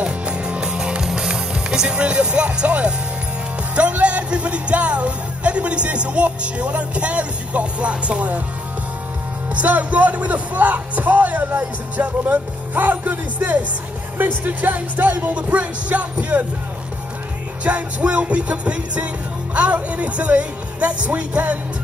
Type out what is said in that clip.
Is it really a flat tyre? Don't let everybody down. Everybody's here to watch you. I don't care if you've got a flat tyre. So, riding with a flat tyre, ladies and gentlemen, how good is this? Mr. James Dabill, the British champion. James will be competing out in Italy next weekend.